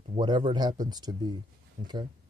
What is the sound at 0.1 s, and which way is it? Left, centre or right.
Speech, centre.